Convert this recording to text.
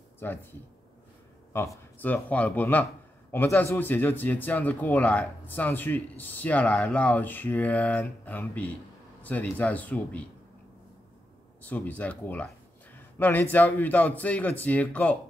再提，好，这画的部分。那我们再书写就直接这样子过来，上去下来绕圈横笔，这里再竖笔，竖笔再过来。那你只要遇到这个结构。